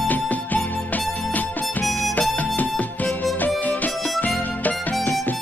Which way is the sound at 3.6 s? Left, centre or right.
Left.